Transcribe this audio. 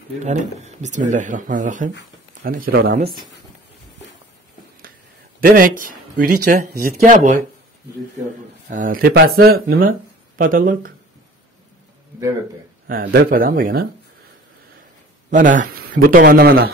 Qani, bismillahirrohmanirrohim. Qani, kiraveramiz. Demak, uyni ichi жидкий обой. Tepasi nima? Потолок? ДВП. Ha, ДВП dan bo'lgan, ha? Mana bu tomonda mana.